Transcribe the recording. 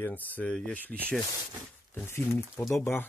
Więc jeśli się ten filmik podoba,